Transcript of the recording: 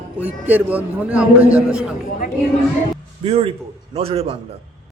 ঐক্যের বন্ধনে আমরা যেন সামিল। ব্যুরো রিপোর্ট, নজরে বাংলা।